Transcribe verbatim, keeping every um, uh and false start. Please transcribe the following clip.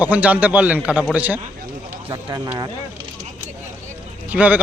কখন জানতে পারলেন কাটা পড়েছে? চারটা নাগাদ। কিভাবে?